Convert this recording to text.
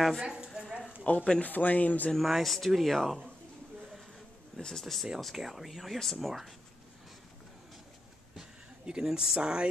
Have open flames in my studio. This is the sales gallery. Oh, here's some more. You can inside.